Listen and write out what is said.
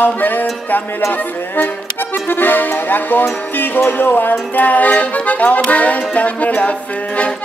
Auméntame la fe, para contigo yo andar, auméntame la fe.